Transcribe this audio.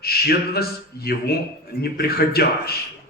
Щедрость его непреходящая.